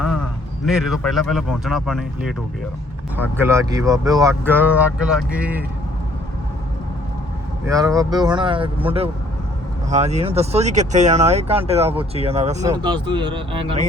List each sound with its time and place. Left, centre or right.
0.6 s speech: centre
3.2 s speech: centre
7.6 s speech: centre